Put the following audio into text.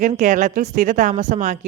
കേരളത്തിൽ സ്ഥിരതാമസമാക്കി.